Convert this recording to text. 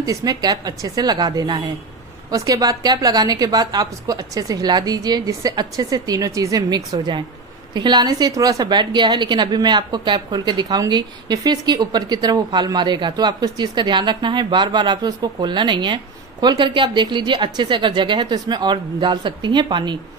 इसमें कैप अच्छे से लगा देना है। उसके बाद कैप लगाने के बाद आप उसको अच्छे से हिला दीजिए, जिससे अच्छे से तीनों चीज़ें मिक्स हो जाएं। तो हिलाने से थोड़ा सा बैठ गया है, लेकिन अभी मैं आपको कैप खोल के दिखाऊंगी। ये फिर इसकी ऊपर की तरफ उफाल मारेगा, तो आपको इस चीज़ का ध्यान रखना है, बार बार आपको उसको खोलना नहीं है। खोल करके आप देख लीजिए अच्छे से, अगर जगह है तो इसमें और डाल सकती हैं पानी।